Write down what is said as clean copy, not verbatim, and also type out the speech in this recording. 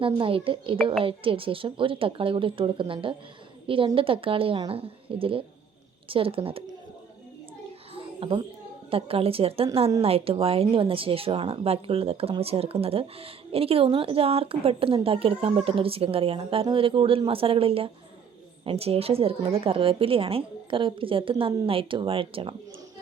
നന്നായിട്ട് ഇത് വഴറ്റിയതിന് ശേഷം ഒരു തക്കാളി കൂടി ഇട്ട് കൊടുക്കുന്നുണ്ട്. ഈ രണ്ട് തക്കാളിയാണ് ഇതിൽ ചേർക്കുന്നത്. അപ്പം തക്കാളി ചേർത്ത് നന്നായിട്ട് വഴഞ്ഞു വന്ന ശേഷമാണ് ബാക്കിയുള്ളതൊക്കെ നമ്മൾ ചേർക്കുന്നത്. എനിക്ക് തോന്നുന്നു ഇത് ആർക്കും പെട്ടെന്ന് ഉണ്ടാക്കിയെടുക്കാൻ പറ്റുന്നൊരു ചിക്കൻ കറിയാണ്. കാരണം ഇതിൽ കൂടുതൽ മസാലകളില്ല. അതിന് ശേഷം ചേർക്കുന്നത് കറിവേപ്പിലയാണ്. കറിവേപ്പില ചേർത്ത് നന്നായിട്ട് വഴറ്റണം.